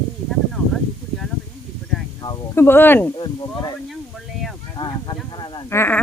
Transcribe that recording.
นี่ถ้ามันนอกเราอยู่ผู้เดียวเราก็ยังเฮ็ดบ่ได้ ครับผม คือบ่เอิ้น เอิ้นผมก็ได้ บ่มันยังบ่แล้วก็ยัง คันขนาดนั้น อ่า